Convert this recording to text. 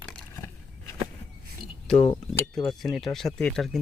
তো দেখতে পাচ্ছেন এটার সাথে এটার কিন্তু।